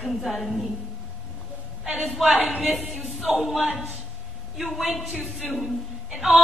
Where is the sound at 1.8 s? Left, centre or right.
Centre.